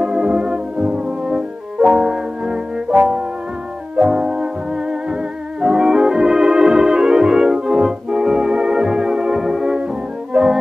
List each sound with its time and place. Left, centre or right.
0.0 s brass instrument: centre
4.0 s music: centre
5.6 s organ: centre
10.3 s music: centre